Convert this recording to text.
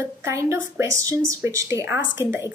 The kind of questions which they ask in the